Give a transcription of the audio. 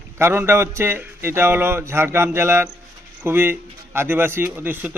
কারণটা হচ্ছে, এটা হলো ঝাড়গ্রাম জেলার খুবই আদিবাসী অধ্যুষিত।